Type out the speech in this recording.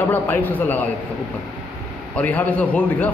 बड़ा पाइप ऐसा लगा देते हैं ऊपर, और यहाँ पे ऐसा होल दिख रहा है।